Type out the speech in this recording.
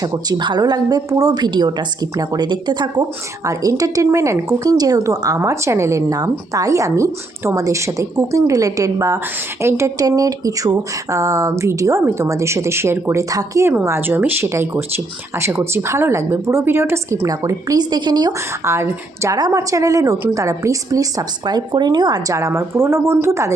আশা করছি ভালো লাগবে। পুরো ভিডিওটা স্কিপ না করে দেখতে থাকো। আর entertainment and cooking যেহেতু আমার চ্যানেলের নাম, তাই আমি তোমাদের সাথে কুকিং রিলেটেড বা এন্টারটেনের কিছু ভিডিও আমি তোমাদের সাথে শেয়ার করে থাকি এবং আজও আমি সেটাই করছি। আশা করছি ভালো লাগবে। পুরো ভিডিওটা স্কিপ না করে প্লিজ দেখে নিও। আর যারা আমার চ্যানেলে নতুন তারা please please subscribe করে নিও। আর যারা আমার পুরনো বন্ধু তাদের